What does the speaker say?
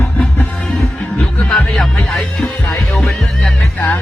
ลุกขึ้นมาขยับขยายสายเอวเป็นเพื่อนกันแม่จ๋า